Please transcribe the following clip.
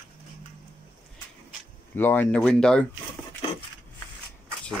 Line the window so